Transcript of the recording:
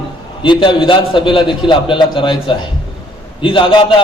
येत्या विधानसभेला देखील आपल्याला करायचं आहे. ही जागा आता.